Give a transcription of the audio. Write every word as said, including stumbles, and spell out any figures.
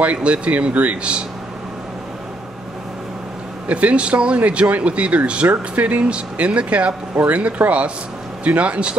White lithium grease. If installing a joint with either Zerk fittings in the cap or in the cross, do not install.